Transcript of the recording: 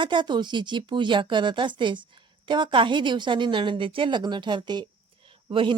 त्या तुळशीची पूजा करत असतेस तेव्हा काही दिवसांनी नणंदेचे लग्न ठरते. वहिनी.